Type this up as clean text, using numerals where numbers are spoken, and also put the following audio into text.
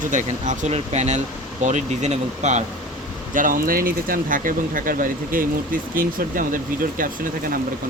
দেখেন আঁচলের প্যানেল, বডির ডিজাইন এবং পার। যারা অনলাইনে নিতে চান ঢাকা এবং ঢাকার বাইরে থেকে এই মুহূর্তে স্ক্রিনশট দিয়ে আমাদের ভিডিওর ক্যাপশনে থাকা নাম্বারে।